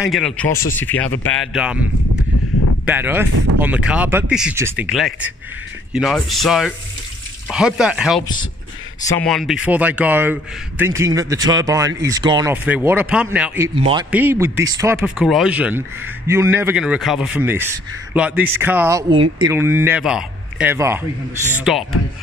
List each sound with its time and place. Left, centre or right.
0.0 s a man's voice: centre
13.7 s a man's voice: centre